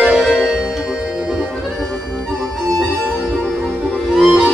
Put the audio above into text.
(no speech)